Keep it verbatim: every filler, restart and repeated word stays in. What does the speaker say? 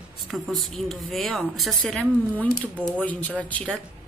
Vocês estão conseguindo ver, ó? Essa cera é muito boa, gente, ela tira